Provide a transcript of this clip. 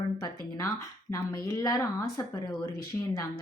பார்த்தீங்கன்னா, நம்ம எல்லாரும் ஆசைப்படுற ஒரு விஷயந்தாங்க.